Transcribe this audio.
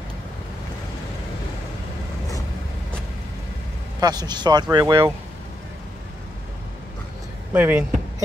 Passenger side rear wheel. Moving